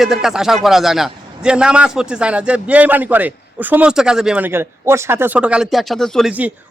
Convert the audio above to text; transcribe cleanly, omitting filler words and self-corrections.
এদের কাছে আশাও করা যায় না। যে নামাজ পড়তে চায় না, যে বেইমানি করে, ও সমস্ত কাজে বেইমানি করে। ওর সাথে ছোটকালে একসাথে চলেছি।